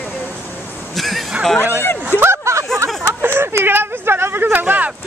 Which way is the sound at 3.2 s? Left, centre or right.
Right.